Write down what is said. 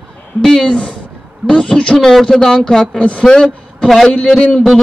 Biz bu suçun ortadan kalkması, faillerin bulunması.